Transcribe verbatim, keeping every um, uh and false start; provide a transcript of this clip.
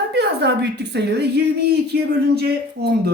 Biraz daha büyüttük sayıları. yirmiyi ikiye bölünce on dört.